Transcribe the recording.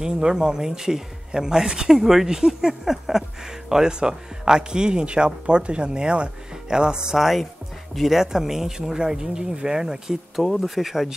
Normalmente é mais que gordinho. Olha só, aqui, gente, a porta-janela, ela sai diretamente num jardim de inverno aqui, todo fechadinho.